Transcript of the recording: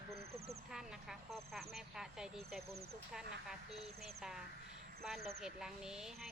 บุญทุกๆท่านนะคะพ่อพระแม่พระใจดีใจบุญทุกท่านนะคะ ที่เมตตาบ้านดอกเห็ดหลังนี้ให้